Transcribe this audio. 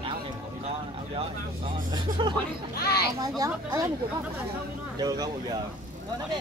Áo em cũng có, áo gió em cũng có. Không, áo gió mình chưa có. Chưa có bao giờ.